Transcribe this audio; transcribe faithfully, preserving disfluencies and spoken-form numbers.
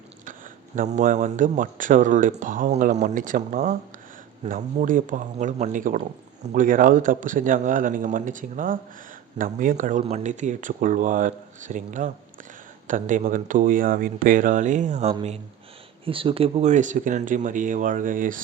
நம்ம வந்து மற்றவர்களுடைய பாவங்களை மன்னிச்சோம்னா நம்முடைய பாவங்களும் மன்னிக்கப்படும். உங்களுக்கு யாராவது தப்பு செஞ்சாங்க, அதை நீங்கள் மன்னிச்சிங்கன்னா நம்மையும் கடவுள் மன்னித்து ஏற்றுக்கொள்வார். சரிங்களா? தந்தை, மகன், தூய ஆவியின் பெயராலே ஆமீன். இயேசுக்கே புகழ், இயேசுக்கே நன்றி. மரியே வாழ்க. இயேசு.